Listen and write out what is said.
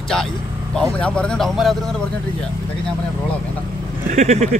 ഞാൻ പറഞ്ഞോണ്ട് അവന്മാരകത്തിരുന്നിട്ട് പറഞ്ഞോണ്ടിരിക്കുക. ഇതൊക്കെ ഞാൻ പറയാം, ട്രോളാ വേണ്ട.